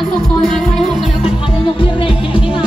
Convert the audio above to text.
ส่งต่ออาใจหกกันแล้วกันค่ะในยกที่แรกแขกที่มา